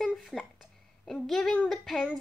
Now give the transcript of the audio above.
And flat, and giving the pens.